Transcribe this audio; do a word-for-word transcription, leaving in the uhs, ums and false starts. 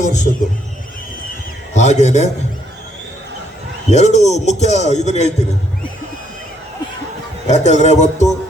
ವರ್ಷದ್ದು. ಹಾಗೇನೆ ಎರಡು ಮುಖ್ಯ ಇದನ್ನ ಹೇಳ್ತೀನಿ, ಯಾಕಂದ್ರೆ ಅವತ್ತು.